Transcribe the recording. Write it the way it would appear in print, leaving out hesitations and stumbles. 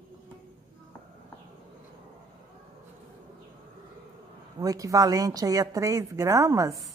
O equivalente aí a 3 gramas.